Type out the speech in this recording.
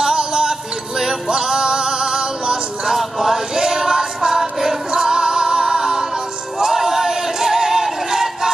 Підливала, Напоїла, спати вклала. Ой, грека.